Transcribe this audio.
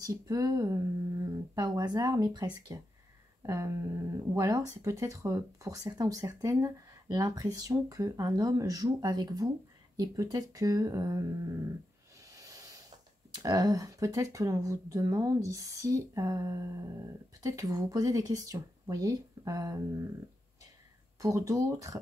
Petit peu, pas au hasard, mais presque. Ou alors, c'est peut-être pour certains ou certaines l'impression qu'un homme joue avec vous et peut-être que l'on vous demande ici, peut-être que vous vous posez des questions, voyez. Pour d'autres,